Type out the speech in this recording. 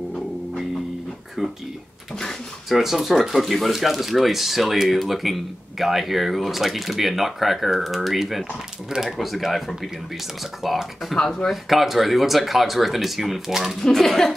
Cookie. So it's some sort of cookie, but it's got this really silly looking guy here who looks like he could be a nutcracker or even, who the heck was the guy from Beauty and the Beast that was a clock? A Cogsworth? Cogsworth. He looks like Cogsworth in his human form.